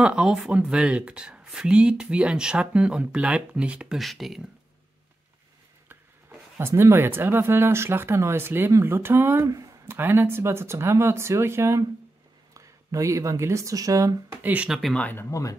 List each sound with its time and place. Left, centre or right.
0.0 s speech: centre
4.0 s speech: centre
5.9 s a sound: right
6.7 s speech: right
9.5 s a sound: right
9.8 s speech: right
14.3 s speech: right
14.7 s speech: centre